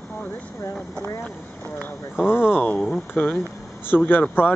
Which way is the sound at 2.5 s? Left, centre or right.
Left.